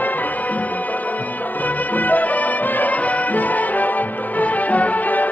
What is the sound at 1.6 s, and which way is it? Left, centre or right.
Music, left.